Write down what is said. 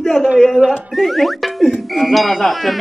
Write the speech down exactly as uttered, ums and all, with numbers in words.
راځه راځه.